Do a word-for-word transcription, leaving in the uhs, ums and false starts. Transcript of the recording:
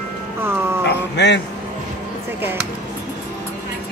Oh, Oh, man. It's okay.